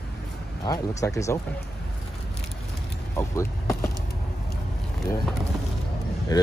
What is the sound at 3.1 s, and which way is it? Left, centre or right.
Vehicle, centre.